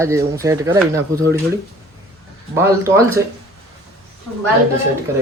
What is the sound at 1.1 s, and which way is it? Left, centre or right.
Speech, right.